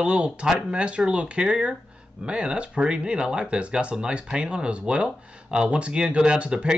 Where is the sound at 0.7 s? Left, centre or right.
Right.